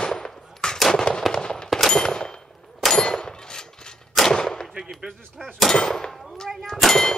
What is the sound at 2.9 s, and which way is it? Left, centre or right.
Clang, centre.